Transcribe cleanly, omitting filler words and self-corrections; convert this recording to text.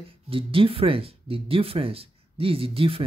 The difference, this is the difference.